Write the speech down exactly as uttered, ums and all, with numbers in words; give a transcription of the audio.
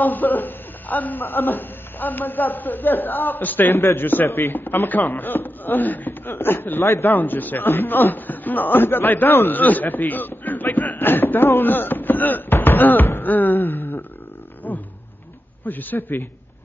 Awful. I'm, I'm, I'm got to get up. Stay in bed, Giuseppe. I'm a come. Lie down, Giuseppe. No, no, I got... Lie down, Giuseppe. Lie down. Oh, oh, Giuseppe.